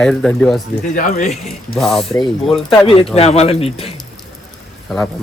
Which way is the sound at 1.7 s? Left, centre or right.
Centre.